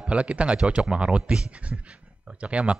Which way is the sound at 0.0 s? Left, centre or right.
Right.